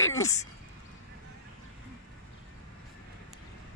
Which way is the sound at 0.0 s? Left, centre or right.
Centre.